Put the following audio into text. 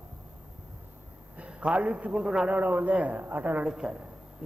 కాళ్ళు ఇచ్చుకుంటూ నడవడం అంటే అట్లా నడుస్తారు.